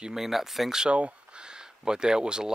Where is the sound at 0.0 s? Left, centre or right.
Centre.